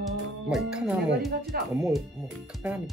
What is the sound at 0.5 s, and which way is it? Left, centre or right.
Speech, centre.